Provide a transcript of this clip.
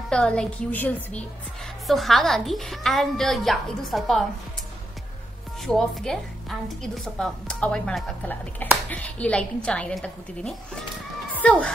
Like usual sweets. So ಹಾಗಾಗಿ and ಯಾ, ಇದು ಸ್ವಲ್ಪ ಶೋ ಆಫ್ಗೆ ಆ್ಯಂಡ್ ಇದು ಸ್ವಲ್ಪ ಅವಾಯ್ಡ್ ಮಾಡೋಕ್ಕಾಗಲ್ಲ, ಅದಕ್ಕೆ ಇಲ್ಲಿ ಲೈಟಿಂಗ್ ಚೆನ್ನಾಗಿದೆ ಅಂತ ಕೂತಿದ್ದೀನಿ. ಸೊ.